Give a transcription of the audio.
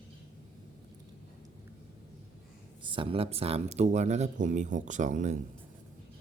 สำหรับ 3 ตัวนะครับผมมี 621